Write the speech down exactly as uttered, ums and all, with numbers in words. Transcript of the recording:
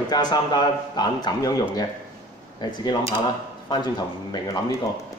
加三打蛋咁樣用嘅，你自己諗下啦。翻轉頭唔明就諗呢個。